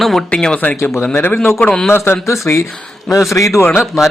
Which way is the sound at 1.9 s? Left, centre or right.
Left.